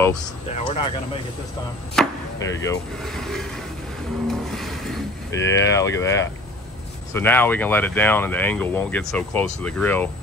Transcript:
Close. Yeah, we're not going to make it this time. There you go. Yeah, look at that. So now we can let it down and the angle won't get so close to the grill.